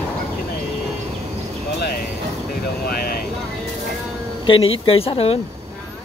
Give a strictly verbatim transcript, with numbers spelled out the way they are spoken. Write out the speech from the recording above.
Cái này nó lại từ đầu ngoài này. Cây này ít cây sắt hơn.